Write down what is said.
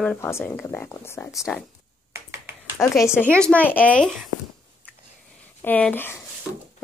I'm going to pause it and come back once that's done. Okay, so here's my A, and